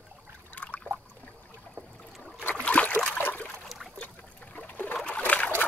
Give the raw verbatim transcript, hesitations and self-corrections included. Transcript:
(no speech)